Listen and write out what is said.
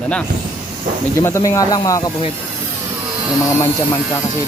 Na. Medyo madumi nga lang mga kabuhit. Yung mga mancha-mancha kasi.